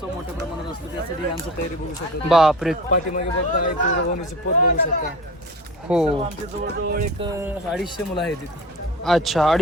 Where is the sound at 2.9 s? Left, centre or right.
Left.